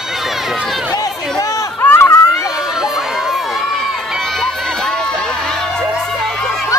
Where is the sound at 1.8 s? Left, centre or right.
Left.